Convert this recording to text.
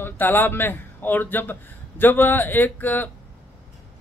तालाब में। और जब एक